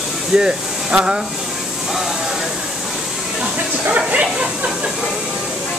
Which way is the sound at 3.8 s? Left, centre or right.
Right.